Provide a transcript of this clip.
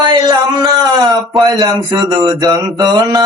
পাইলাম না, পাইলাম শুধু যন্ত্রণা।